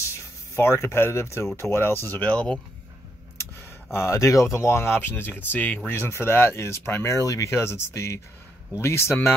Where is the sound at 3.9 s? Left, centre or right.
Left.